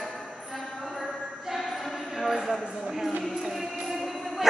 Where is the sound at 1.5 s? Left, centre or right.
Centre.